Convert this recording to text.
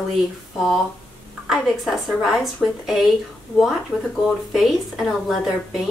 Early fall. I've accessorized with a watch with a gold face and a leather band.